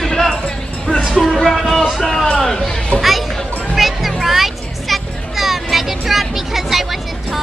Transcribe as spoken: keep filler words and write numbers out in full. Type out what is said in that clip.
Give it up for the School of Rock All-Stars! I rid the rides except the Mega Drop because I wasn't tall.